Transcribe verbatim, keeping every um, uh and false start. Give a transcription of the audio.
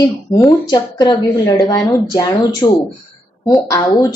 હું ચક્રવ્યૂહ લડવાનું જાણું છું. હું આવું.